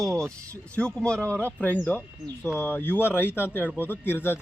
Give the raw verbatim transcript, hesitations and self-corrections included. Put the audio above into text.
Shivakumar ಅವರ friend, so ಯುವ ರೈತ ಅಂತ ಹೇಳ್ಬೋದು ಕಿರ್ಜಾ.